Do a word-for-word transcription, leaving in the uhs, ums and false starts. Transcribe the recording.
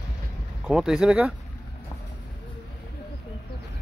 ¿Cómo te dicen acá?